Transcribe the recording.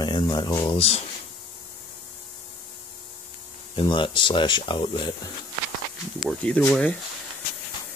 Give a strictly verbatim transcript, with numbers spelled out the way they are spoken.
My inlet holes. Inlet slash outlet. Work either way.